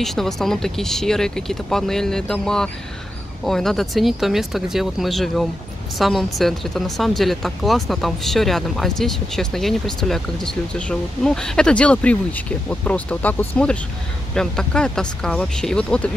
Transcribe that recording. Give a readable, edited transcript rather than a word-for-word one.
В основном такие серые какие-то панельные дома. Ой, надо ценить то место, где вот мы живем, в самом центре. Это на самом деле так классно, там все рядом. А здесь, вот честно, я не представляю, как здесь люди живут. Ну, это дело привычки. Вот просто вот так вот смотришь, прям такая тоска вообще. И вот.